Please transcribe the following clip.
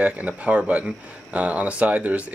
And the power button. On the side there's